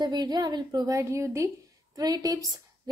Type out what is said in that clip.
The video I will provide you the 3 tips.